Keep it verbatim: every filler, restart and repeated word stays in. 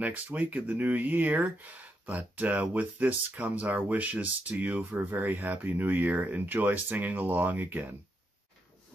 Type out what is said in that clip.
Next week in the new year. But uh, with this comes our wishes to you for a very happy new year. Enjoy singing along again.